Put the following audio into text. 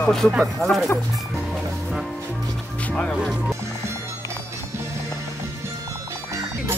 Super, நல்லா இருக்கு.